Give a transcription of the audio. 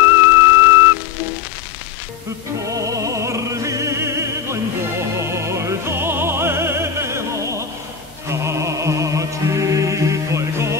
Torvido in volto ero, tacito e.